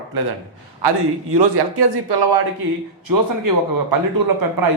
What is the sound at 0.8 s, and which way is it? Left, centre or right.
A man's voice, right.